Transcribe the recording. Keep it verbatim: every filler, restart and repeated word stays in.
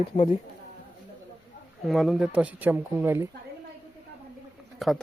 मध्ये, म्हणून ते तशी चमकून राहिली. खात.